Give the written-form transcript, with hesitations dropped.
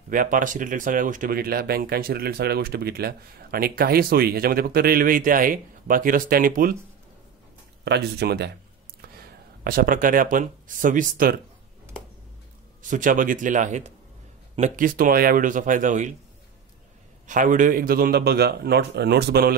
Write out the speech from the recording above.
व्यापाराशी related सगळ्या गोष्टी बघितल्या, बँकांशी रिलेटेड सगळ्या गोष्टी बघितल्या आणि काही सोयी ह्याच्यामध्ये फक्त रेल्वे इथे आहे, बाकी रस्ते आणि पूल राज्यसूचीमध्ये आहे. अशा प्रकारे आपण सविस्तर सूच्या बघितलेल्या आहेत. नक्कीच तुम्हाला या व्हिडिओचा फायदा होईल. हा व्हिडिओ एकदा दोनदा बघा, नोट्स बनवले.